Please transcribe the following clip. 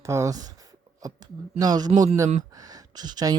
Po żmudnym czyszczeniu.